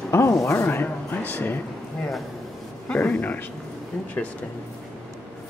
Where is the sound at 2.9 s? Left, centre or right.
Left.